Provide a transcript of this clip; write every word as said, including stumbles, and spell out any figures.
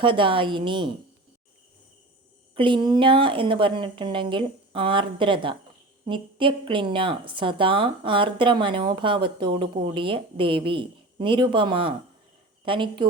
സുഖദായിനി. ക്ലിന്ന എന്ന് പറഞ്ഞിട്ടുണ്ടെങ്കിൽ ആർദ്രത. നിത്യക്ലിന്ന സദാ ആർദ്ര മനോഭാവത്തോടു കൂടിയ ദേവി. നിരുപമ തനിക്ക്.